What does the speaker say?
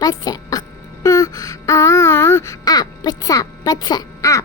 Pasa, ah, ah, ah, pasa, pasa, ah.